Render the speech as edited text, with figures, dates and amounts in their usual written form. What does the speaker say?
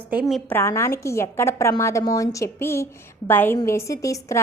మీ ప్రాణానికి ఎక్కడ ప్రమాదమో అని చెప్పి భయం వేసి తీసుకురా.